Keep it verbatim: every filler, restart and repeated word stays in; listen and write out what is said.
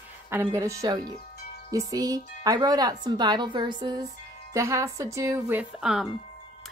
And I'm gonna show you. You see, I wrote out some Bible verses that has to do with um,